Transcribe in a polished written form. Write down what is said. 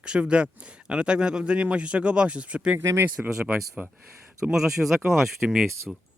Krzywdę, ale tak naprawdę nie ma się czego bać. To jest przepiękne miejsce, proszę Państwa. Tu można się zakochać w tym miejscu.